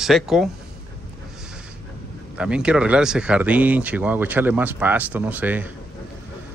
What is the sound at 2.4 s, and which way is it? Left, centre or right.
Speech, centre.